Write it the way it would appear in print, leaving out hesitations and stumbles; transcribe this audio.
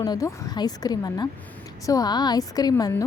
Ice ಕ್ರೀಮನ್ನು. So ಆ ice ಕ್ರೀಮನ್ನು.